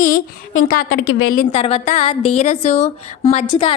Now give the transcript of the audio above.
ఇంకా అక్కడికి వెళ్ళిన తర్వాత ధీరజు మధ్యదారి.